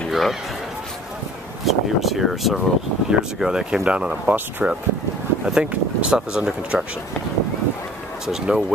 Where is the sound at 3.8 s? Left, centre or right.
Centre.